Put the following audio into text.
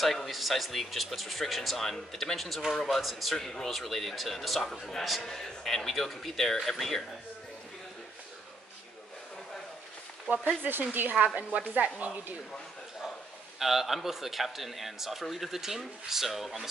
Cycle Lisa League just puts restrictions on the dimensions of our robots and certain rules related to the soccer rules, and we go compete there every year. What position do you have and what does that mean you do? I'm both the captain and software lead of the team. So on the